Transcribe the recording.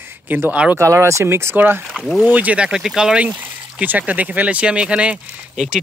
কিন্তু আরও কালার আছে মিক্স করা। ওই যে দেখো একটি কালারিং কিছু একটা দেখে ফেলেছি আমি এখানে, একটি।